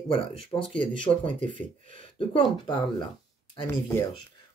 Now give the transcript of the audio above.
Voilà, je pense qu'il y a des choix qui ont été faits. De quoi on parle là, ami vierge?